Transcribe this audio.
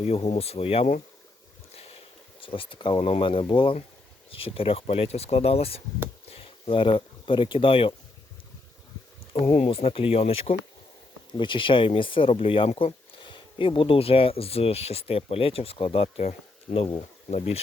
Гумусову яму. Ось така вона в мене була. З чотирьох палетів складалась. Зараз перекидаю гумус на клійоночку, вичищаю місце, роблю ямку і буду вже з шести палетів складати нову на більш.